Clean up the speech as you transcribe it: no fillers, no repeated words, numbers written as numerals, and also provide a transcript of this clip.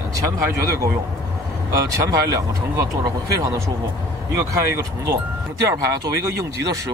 前排绝对够用，前排两个乘客坐着会非常的舒服，一个开一个乘坐。第二排啊，作为一个应急的使用。